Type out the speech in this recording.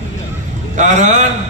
कारण.